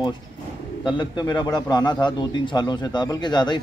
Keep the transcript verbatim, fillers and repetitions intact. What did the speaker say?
तल्लुक तो मेरा बड़ा पुराना था, दो तीन सालों से था, बल्कि ज़्यादा ही।